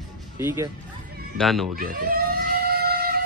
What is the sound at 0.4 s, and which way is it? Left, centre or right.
Speech, centre.